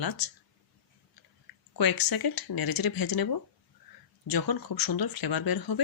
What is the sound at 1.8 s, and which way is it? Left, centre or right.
Speech, left.